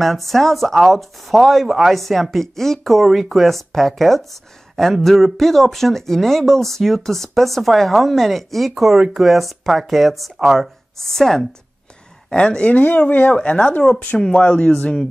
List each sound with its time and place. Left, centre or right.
0.0 s speech: centre
11.0 s speech: centre
12.3 s speech: centre
13.1 s speech: left
13.4 s speech: left
13.9 s speech: centre
14.4 s speech: left